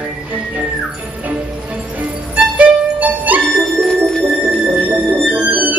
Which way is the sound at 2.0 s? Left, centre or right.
Right.